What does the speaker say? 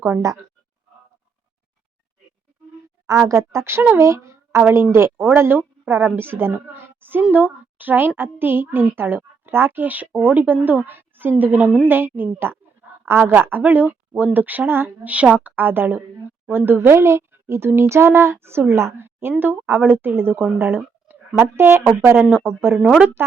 ಕೊಂಡ. ಆಗ ತಕ್ಷಣವೇ ಅವಳಿಂದೆ ಓಡಲು ಪ್ರಾರಂಭಿಸಿದನು. ಸಿಂಧು ಟ್ರೈನ್ ಹತ್ತಿ ನಿಂತಳು. ರಾಕೇಶ್ ಓಡಿ ಬಂದು ಸಿಂಧುವಿನ ಮುಂದೆ ನಿಂತ. ಆಗ ಅವಳು ಒಂದು ಕ್ಷಣ ಶಾಕ್ ಆದಳು. ಒಂದು ವೇಳೆ ಇದು ನಿಜಾನಾ ಸುಳ್ಳಾ ಎಂದು ಅವಳು ತಿಳಿದುಕೊಂಡಳು. ಮತ್ತೆ ಒಬ್ಬರನ್ನು ಒಬ್ಬರು ನೋಡುತ್ತಾ.